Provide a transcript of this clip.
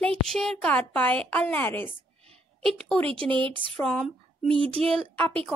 Flexor carpi ulnaris. It originates from medial epicondyle.